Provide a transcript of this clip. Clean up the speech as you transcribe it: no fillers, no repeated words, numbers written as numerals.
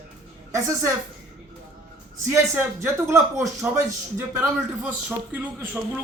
SSF, CISF, যতগুলো post সবাই যে প্যারামিলিটারি ফোর্স সবগুলো।